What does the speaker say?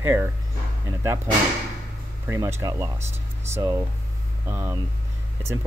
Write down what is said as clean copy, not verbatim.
Repair, and at that point pretty much got lost. So it's important.